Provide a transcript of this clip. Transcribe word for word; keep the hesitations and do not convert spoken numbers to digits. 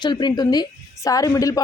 Print ఉంది. Sari middle.